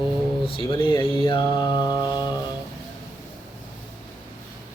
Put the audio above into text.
சிவனே ஐயா.